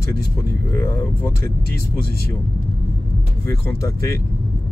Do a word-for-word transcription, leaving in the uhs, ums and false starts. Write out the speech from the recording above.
Disponible, à votre disposition. Vous pouvez contacter.